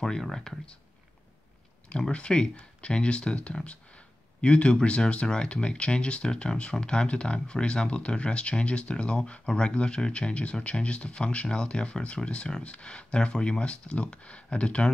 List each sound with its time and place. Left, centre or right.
0.2 s speech: centre
1.9 s speech: centre